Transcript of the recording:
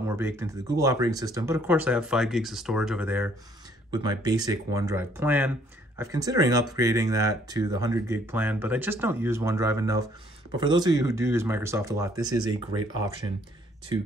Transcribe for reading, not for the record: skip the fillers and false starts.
More baked into the Google operating system. But of course I have 5 gigs of storage over there with my basic OneDrive plan. I'm considering upgrading that to the 100 gig plan, but I just don't use OneDrive enough. But for those of you who do use Microsoft a lot, this is a great option to